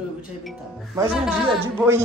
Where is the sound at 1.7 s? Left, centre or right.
Centre.